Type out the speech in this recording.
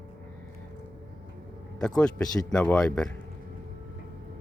Також пишіть на Viber.